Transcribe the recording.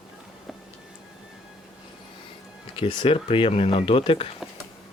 Такий сир приємний на дотик.